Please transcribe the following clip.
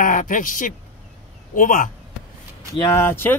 115바. 야, 저.